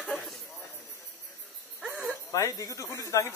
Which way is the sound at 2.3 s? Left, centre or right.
Left.